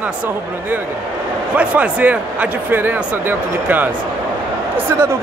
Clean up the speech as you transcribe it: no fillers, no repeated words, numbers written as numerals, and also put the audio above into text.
Nação rubro-negra vai fazer a diferença dentro de casa. A torcida do